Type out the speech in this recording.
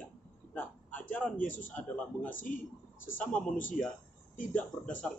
Nah, ajaran Yesus adalah mengasihi sesama manusia tidak berdasarkan